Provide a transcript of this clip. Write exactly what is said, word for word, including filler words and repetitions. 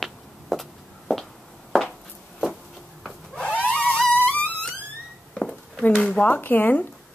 When you walk in,